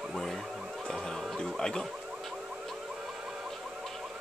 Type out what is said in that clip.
Where the hell do I go?